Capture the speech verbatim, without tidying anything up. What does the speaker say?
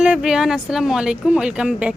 Hello everyone, আসসালামু আলাইকুম, welcome back.